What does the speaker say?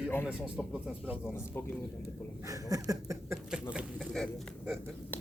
One są 100% sprawdzone. Z Bogiem nie będę polemizował. Nawet nie próbuję.